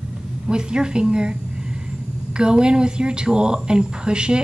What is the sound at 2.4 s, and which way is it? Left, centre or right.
A woman's voice, right.